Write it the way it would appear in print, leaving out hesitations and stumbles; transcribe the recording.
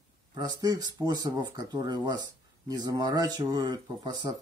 Простых способов, которые вас не заморачивают по посадке.